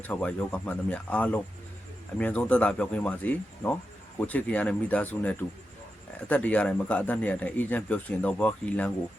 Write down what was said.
6ပါးရောဂါမှန်သမျှအားလုံးအမြန်ဆုံးသက်သာပျောက်ကင်းပါစေနော်။ကိုချစ်ခင်ရတဲ့မိသားစုနဲ့တူအသက်တရားတိုင်းမကအသက်နှစ်ရာတိုင်းအေဂျင့်ပျော်ရွှင်သောဘဝခရီးလမ်းကို။